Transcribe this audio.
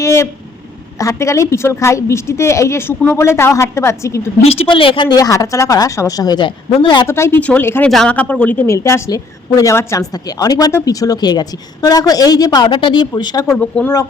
হাঁটতে গেলেই পিছল খাই। বৃষ্টিতে এই যে শুকনো বলে তাও হাঁটতে পারছি, কিন্তু বৃষ্টি পড়লে এখান দিয়ে হাঁটাচলা করা সমস্যা হয়ে যায়। বন্ধুরা, এতটাই পিছল, এখানে জামা কাপড় গলিতে মেলতে আসলে পড়ে যাওয়ার চান্স থাকে। অনেকবার তো পিছলও খেয়ে গেছি। তো দেখো, এই যে পাউডারটা দিয়ে পরিষ্কার করবো, কোনো রকম।